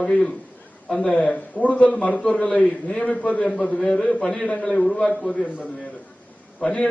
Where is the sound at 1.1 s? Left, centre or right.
Left.